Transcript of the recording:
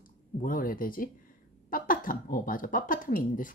뭐라 그래야 되지? 빳빳함. 맞아. 빳빳함이 있는데.